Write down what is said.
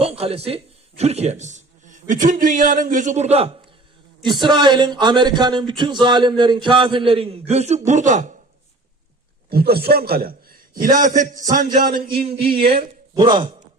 Son kalesi Türkiye'miz. Bütün dünyanın gözü burada. İsrail'in, Amerika'nın, bütün zalimlerin, kafirlerin gözü burada. Burada son kale. Hilafet sancağının indiği yer bura.